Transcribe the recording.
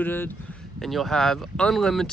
And you'll have unlimited.